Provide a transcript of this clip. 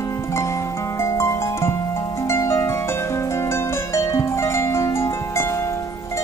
(no speech)